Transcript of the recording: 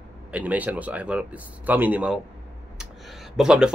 animation whatsoever. It's so minimal. But from the